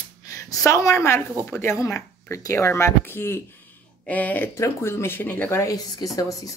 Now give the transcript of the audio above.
Só um armário que eu vou poder arrumar, porque é o armário que é tranquilo mexer nele. Agora esses que são assim,